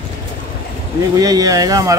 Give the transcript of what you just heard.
ये भैया ये आएगा हमारा।